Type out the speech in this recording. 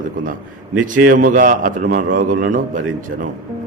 చదువుకుందాం. నిశ్చయముగా అతడు మన రోగములను భరించెను.